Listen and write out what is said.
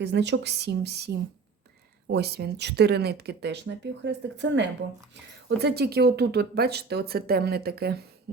Значок 7, 7. Ось він, 4 нитки теж напівхрестик. Це небо. Оце тільки отут, от, бачите, оце темне таке.